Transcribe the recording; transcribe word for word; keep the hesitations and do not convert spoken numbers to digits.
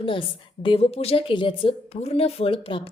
देवपूजा केल्याचं पूर्ण फळ प्राप्त.